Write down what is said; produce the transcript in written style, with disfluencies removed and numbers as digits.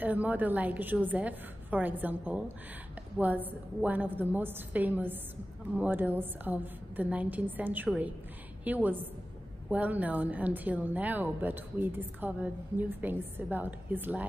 A model like Joseph, for example, was one of the most famous models of the 19th century. He was well known until now, but we discovered new things about his life.